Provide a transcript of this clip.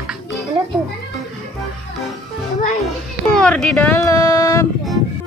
Ada tuh. Di dalam.